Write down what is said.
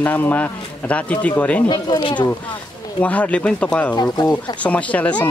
नाममा राजनीति गरे नि, जो उहाँहरूले पनि तपाईँहरूको समस्यालाई।